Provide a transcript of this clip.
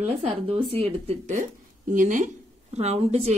സർദോസി എടുത്തിട്ട് ഇങ്ങനെ റൗണ്ട്.